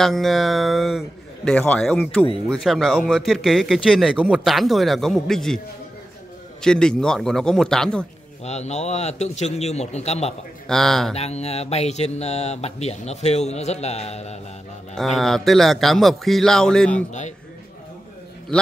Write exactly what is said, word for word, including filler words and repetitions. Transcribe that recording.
Đang để hỏi ông chủ xem là ông thiết kế cái trên này có một tán thôi là có mục đích gì? Trên đỉnh ngọn của nó có một tán thôi. Vâng, nó tượng trưng như một con cá mập ạ. À. Đang bay trên mặt biển, nó phêu, nó rất là là là, là, là à, tức là cá mập khi lao lên. Đấy.